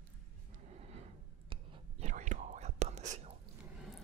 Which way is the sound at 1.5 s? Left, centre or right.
Centre.